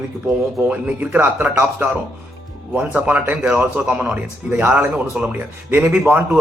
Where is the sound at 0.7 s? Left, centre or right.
Right.